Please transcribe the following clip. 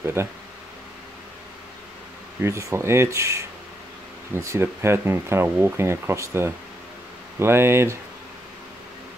Better. Beautiful etch. You can see the pattern kind of walking across the blade.